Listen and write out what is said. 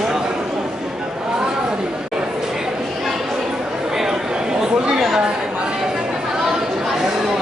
बोल के गया था।